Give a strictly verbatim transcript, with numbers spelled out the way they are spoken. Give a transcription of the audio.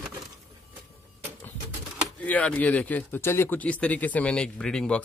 यार ये देखिए, तो चलिए कुछ इस तरीके से मैंने एक ब्रीडिंग बॉक्स।